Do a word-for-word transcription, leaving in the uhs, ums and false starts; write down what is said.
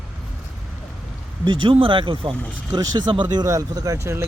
Biju miracle farm house, കൃഷി സമൃദ്ധിയുടെ അത്ഭുത കാഴ്ചകളിലേക്ക്.